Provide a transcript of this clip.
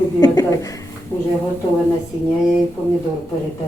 Тобі отдать уже готове насіння, я їй помідор передам.